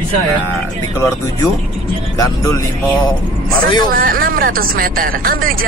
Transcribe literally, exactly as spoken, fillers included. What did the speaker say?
Bisa ya. Nah, di keluar tujuh, Gandul limo Maruyo. Setelah enam ratus meter, ambil.